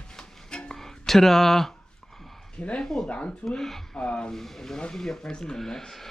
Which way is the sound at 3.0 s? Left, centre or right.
Left.